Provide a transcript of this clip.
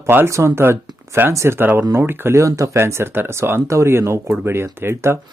ಪಾಲಿಸುವಂಥ fans ಇರ್ತಾರೆ, ಅವ್ರನ್ನ ನೋಡಿ ಕಲಿಯುವಂಥ ಫ್ಯಾನ್ಸ್ ಇರ್ತಾರೆ. ಸೊ ಅಂಥವರಿಗೆ ನೋವು ಕೊಡಬೇಡಿ ಅಂತ ಹೇಳ್ತಾ.